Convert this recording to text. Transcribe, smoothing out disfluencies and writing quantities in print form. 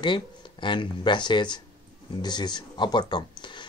Okay, and braces, this is upper term.